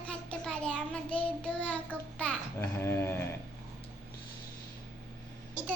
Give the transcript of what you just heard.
খাইতে পারে, আমাদের দোয়া কোপা। হ্যাঁ। এটা।